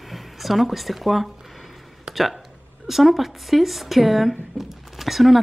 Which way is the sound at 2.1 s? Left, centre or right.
Right.